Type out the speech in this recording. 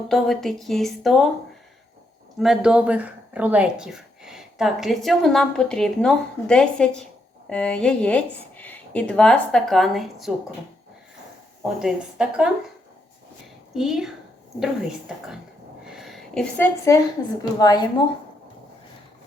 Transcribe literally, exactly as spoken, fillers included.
Готувати тісто медових рулетів. Так, для цього нам потрібно десять яєць і два стакани цукру. Один стакан і другий стакан. І все це збиваємо.